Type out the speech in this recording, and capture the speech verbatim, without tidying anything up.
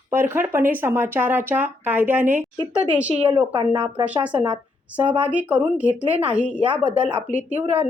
परखडपणे समाचाराच्या कायद्याने इतदेशीय लोकांना प्रशासनात सहभागी करून घेतले नाही याबद्दल आपली तीव्र.